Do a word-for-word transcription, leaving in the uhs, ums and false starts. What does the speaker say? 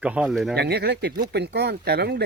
ก้อนเลยนะ อย่างนี้เขาเรียกติดลูกเป็นก้อน แต่เราต้อง